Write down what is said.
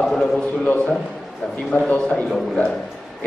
Pápula pustulosa, la fimatosa y lobular.